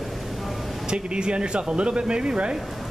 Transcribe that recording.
Take it easy on yourself a little bit maybe, right?